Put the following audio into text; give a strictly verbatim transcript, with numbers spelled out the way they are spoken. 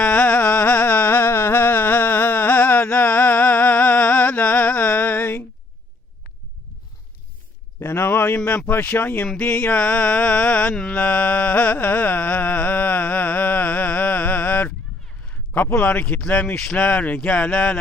Ben ağayım, ben paşayım diyenler kapıları kitlemişler, gel.